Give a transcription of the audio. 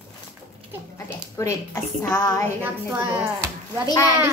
Okay, put it aside. Next one. Ribena.